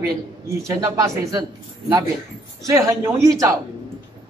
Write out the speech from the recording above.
边，以前的 bus station 那边，所以很容易找。